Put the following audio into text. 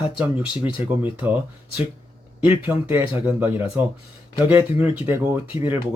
4.62제곱미터, 즉 1평대의 작은 방이라서 벽에 등을 기대고 TV를 보고.